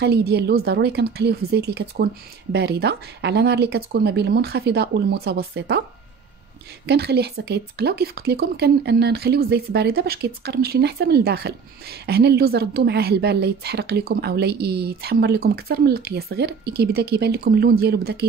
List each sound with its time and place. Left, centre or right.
0.0 s speech: right
6.9 s speech: right